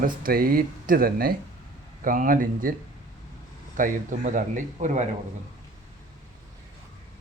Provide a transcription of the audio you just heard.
Straight തന്നെ കാലിഞ്ചിൽ തയ്യൽ തുമ്പ് തള്ളി ഒരു വര കൊടുക്കുന്നു.